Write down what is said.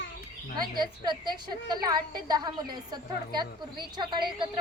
म्हणजेच प्रत्येक शतकाला 8 ते 10 मुले असतात. थोडक्यात पूर्वीच्या काळी एकत्र.